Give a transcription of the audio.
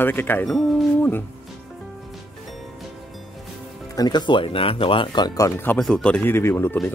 ไปไกลๆนู่น อันนี้ก็สวยนะ แต่ว่าก่อนเข้าไปสู่ตัวที่รีวิวมาดูตัวนี้